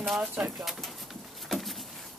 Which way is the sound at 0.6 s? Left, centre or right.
Centre.